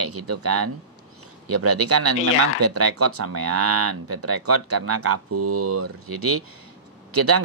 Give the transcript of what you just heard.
Kayak gitu kan. Ya berarti kan memang bad record sampean, bad record karena kabur. Jadi kita.